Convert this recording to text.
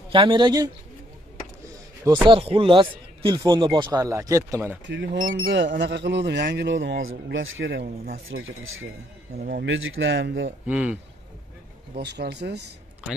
Kameraga. Do'stlar, xullas, telefonda boshqariladi. Ketdi mana. Telefonda anaqa qiluvdim, yangilovdim hozir. Ulash kerak uni, настройка qilish kerak. Mana Magic Lime'ni boshqarsangiz.